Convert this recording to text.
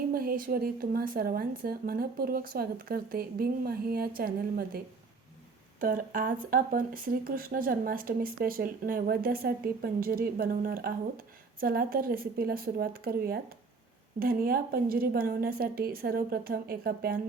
मी महेश्वरी तुम्हा सर्वांचं मनपूर्वक स्वागत करते बिंग माही या चॅनलमध्ये. तर आज आपण श्रीकृष्ण जन्माष्टमी स्पेशल नैवेद्यासाठी पंजिरी बनवणार आहोत. चला तर रेसिपीला सुरुवात करूयात. धनिया पंजिरी बनवण्यासाठी सर्वप्रथम एका पॅन.